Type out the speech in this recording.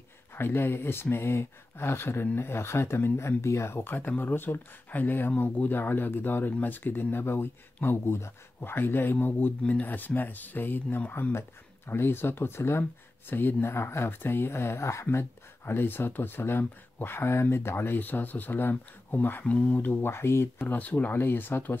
هيلاقي اسم إيه؟ آخر خاتم الأنبياء وخاتم الرسل، هيلاقيها موجودة على جدار المسجد النبوي موجودة. وهيلاقي موجود من أسماء سيدنا محمد عليه الصلاة والسلام سيدنا أحمد عليه الصلاة والسلام، وحامد عليه الصلاة والسلام، ومحمود ووحيد الرسول عليه الصلاة والسلام.